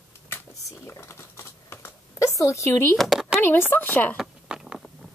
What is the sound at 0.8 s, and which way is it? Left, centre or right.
Typing, left.